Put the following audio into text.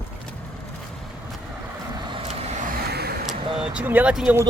지금 얘 같은 경우도.